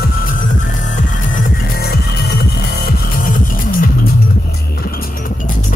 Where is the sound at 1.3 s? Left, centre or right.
Left.